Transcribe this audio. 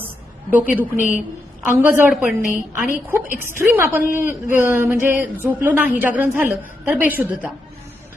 डोके दुखणे, अंग जड पडणे आणि खूप एक्स्ट्रीम आपण म्हणजे झोपलो नाही, जागरण झालं तर बेशुद्धता.